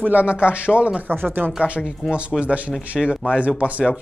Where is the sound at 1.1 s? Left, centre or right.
Right.